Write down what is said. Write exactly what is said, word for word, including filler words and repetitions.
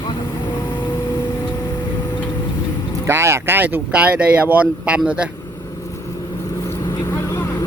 กายอ่ะกายถูกกายได้อะบอลปั๊มเลยแต่